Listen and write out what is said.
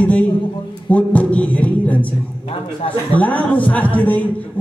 लिँदै ओठ टोकी हेरिरहन्छे, लामो सास लिँदै।